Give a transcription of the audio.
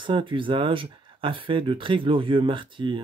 Saint Usage a fait de très glorieux martyrs.